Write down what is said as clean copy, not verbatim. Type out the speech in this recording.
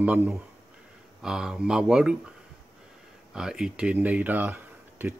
Mano ā, mā waru, ā, i tēnei rā te.